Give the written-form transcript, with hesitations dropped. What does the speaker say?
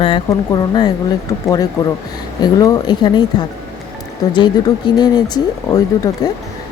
এখন করো না, এগুলো একটু পরে করো, এগুলো এখানেই থাক। তো যেই দুটো কিনে এনেছি ওই দুটোকে।